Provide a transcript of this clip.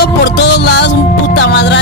Por todos lados, un puta madre.